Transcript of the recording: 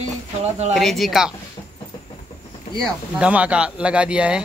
थोड़ा थोड़ा. क्रेजी का ये अपना धमाका लगा दिया है.